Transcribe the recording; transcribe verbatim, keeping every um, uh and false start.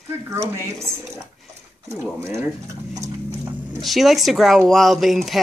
Good girl, Mapes. You're well mannered. She likes to growl while being pet.